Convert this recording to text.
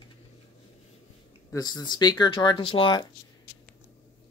This is the speaker charging slot.